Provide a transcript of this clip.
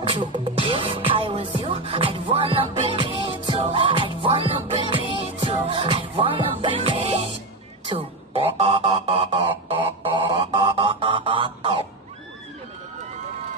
Too. If I was you, I'd wanna be me too. I'd wanna be me too. I'd wanna be me too.